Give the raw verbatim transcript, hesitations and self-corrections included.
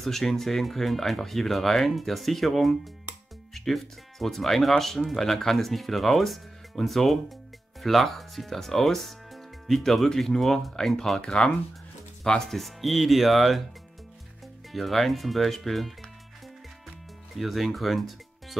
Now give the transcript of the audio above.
So schön sehen könnt, einfach hier wieder rein, der Sicherung, Stift, so zum Einraschen, weil dann kann es nicht wieder raus. Und so flach sieht das aus. Wiegt da wirklich nur ein paar Gramm, passt es ideal hier rein zum Beispiel, wie ihr sehen könnt. So.